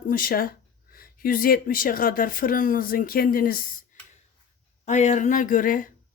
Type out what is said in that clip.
60'a 170'e kadar fırınınızın kendiniz ayarına göre.